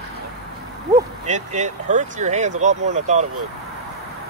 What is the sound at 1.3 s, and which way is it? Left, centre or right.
Speech, right.